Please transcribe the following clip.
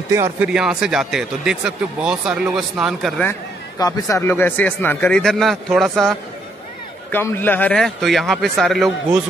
और फिर यहाँ से जाते हैं। तो देख सकते हो बहुत सारे लोग स्नान कर रहे हैं, काफी सारे लोग ऐसे स्नान कर रहे हैं। इधर ना थोड़ा सा कम लहर है तो यहाँ पे सारे लोग घुस।